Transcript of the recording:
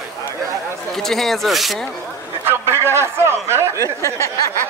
Get your hands up, champ. Get your big ass up, man.